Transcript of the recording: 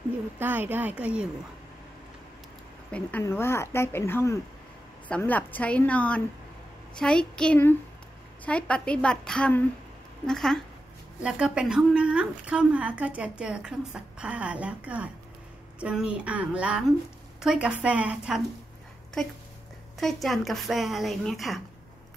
อยู่ใต้ได้ก็อยู่ เป็นอันว่าได้เป็นห้อง สำหรับใช้นอน ใช้กิน ใช้ปฏิบัติธรรมนะคะ แล้วก็เป็นห้องน้ำเข้ามาก็จะเจอเครื่องซักผ้าแล้วก็ จะมีอ่างล้างถ้วยกาแฟชั้น ถ้วยจานกาแฟอะไรเงี้ยค่ะ